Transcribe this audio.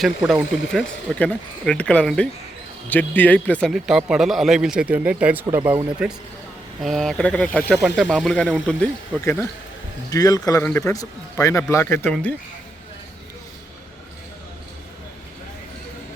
కూడా ఉంటుంది ఫ్రెండ్స్, ఓకేనా. రెడ్ కలర్ అండి, ZDI plus అండి, top model. Alloy wheels అయితే ఉన్నాయి, టైర్స్ కూడా బాగున్నాయి ఫ్రెండ్స్. అక్కడక్కడ టచ్ అప్ అంటే మామూలుగానే ఉంటుంది, ఓకేనా. డ్యూయల్ కలర్ అండి ఫ్రెండ్స్, పైన బ్లాక్ అయితే ఉంది.